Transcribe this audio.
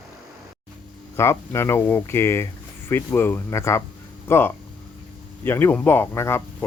ครับ Nano OK Fit World นะครับ ก็ อย่างที่ผมบอกนะครับ